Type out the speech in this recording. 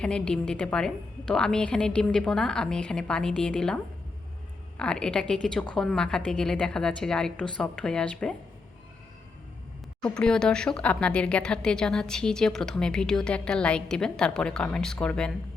এখানে ডিম দিতে পারেন। তো আমি এখানে ডিম দেব না, আমি এখানে পানি দিয়ে দিলাম। আর এটাকে কিছুক্ষণ মাখাতে গেলে দেখা যাচ্ছে যে আর একটু সফট হয়ে আসবে। সুপ্রিয় দর্শক, আপনাদের জ্ঞাতার্থে জানাচ্ছি যে প্রথমে ভিডিওতে একটা লাইক দিবেন, তারপরে কমেন্টস করবেন।